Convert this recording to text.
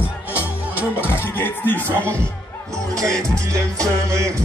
Remember cocky get stiff from up. Them firm.